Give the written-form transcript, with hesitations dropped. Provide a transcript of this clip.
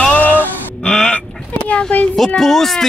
Ejja, Pusti.